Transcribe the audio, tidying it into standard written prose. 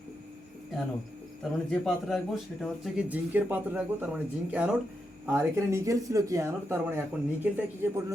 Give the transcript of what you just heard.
Anode. তার মানে যে পাত্রে রাখবো সেটা হচ্ছে কি জিঙ্কের পাত্রে রাখবো, তার মানে জিঙ্ক অ্যানোড। আর এখানে নিকেল ছিল কি অ্যানোড, তার মানে এখন নিকেলটা কিসে পরিণত?